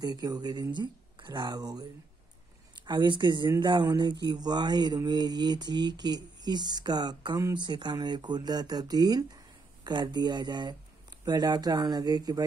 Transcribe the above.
के हो गए जी, खराब हो गए। अब इसके ज़िंदा होने की वाहिद उम्मीद ये थी कि इसका कम से कम एक गुर्दा तब्दील कर दिया जाए। पर डॉक्टर आने लगे कि भाई।